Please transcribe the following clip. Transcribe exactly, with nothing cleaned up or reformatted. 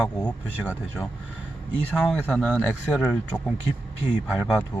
라고 표시가 되죠. 이 상황에서는 엑셀을 조금 깊이 밟아도.